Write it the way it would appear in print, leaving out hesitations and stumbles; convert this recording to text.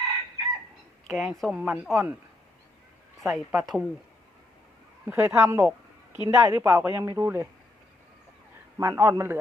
แกงส้มมันอ่อน ใส่ปลาทู ไม่เคยทำหรอก กินได้หรือเปล่าก็ยังไม่รู้เลย มันอ่อนมันเหลือ